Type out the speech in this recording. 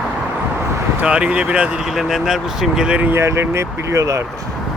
Tarihiyle biraz ilgilenenler bu simgelerin yerlerini hep biliyorlardır.